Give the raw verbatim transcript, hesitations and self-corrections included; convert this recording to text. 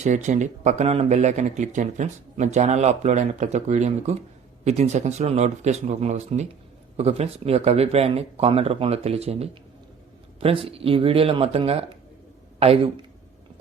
Share చేయండి. పక్కన ఉన్న బెల్ ఐకాన్ని క్లిక్ చేయండి. ఫ్రెండ్స్, మన ఛానల్లో అప్లోడ్ అయిన ప్రతి ఒక్క వీడియో మీకు విత్ ఇన్ సెకండ్స్లో నోటిఫికేషన్ రూపంలో వస్తుంది. ఓకే ఫ్రెండ్స్, మీ యొక్క అభిప్రాయాన్ని కామెంట్ రూపంలో తెలియచేయండి. ఫ్రెండ్స్, ఈ వీడియోలో మొత్తంగా ఐదు.